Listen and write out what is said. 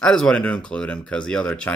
I just wanted to include him because the other Chinese